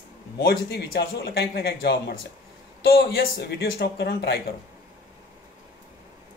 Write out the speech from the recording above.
મોજથી વિચારશો એટલે કંઈક ને કંઈક જવાબ મળશે. તો yes, video stop કરવાનો ટ્રાય કરો.